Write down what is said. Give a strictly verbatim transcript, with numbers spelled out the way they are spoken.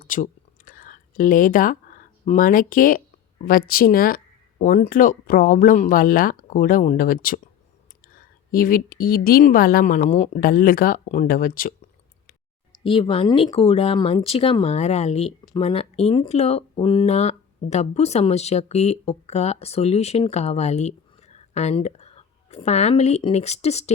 లేదా మనకే వచ్చిన ఒంట్లో ప్రాబ్లం వల్ల కూడా ఉండవచ్చు. ఇవి ఈ దీనివల్ల మనము డల్గా ఉండవచ్చు. ఇవన్నీ కూడా మంచిగా మారాలి. మన ఇంట్లో ఉన్న డబ్బు సమస్యకి ఒక సొల్యూషన్ కావాలి. And family next stay.